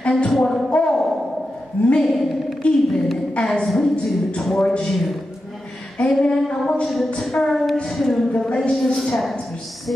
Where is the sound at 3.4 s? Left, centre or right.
Centre.